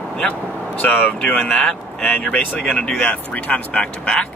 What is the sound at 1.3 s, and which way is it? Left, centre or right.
Speech, left.